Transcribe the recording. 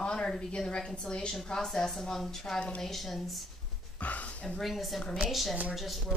Honor to begin the reconciliation process among tribal nations and bring this information. We're